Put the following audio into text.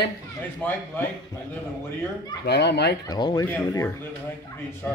My name's Mike Blake. I live in Whittier. Right on, Mike. All the way from Whittier. Can't afford to live in Huntington Beach. Sorry.